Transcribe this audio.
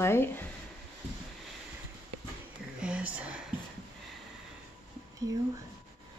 Light. Here is view.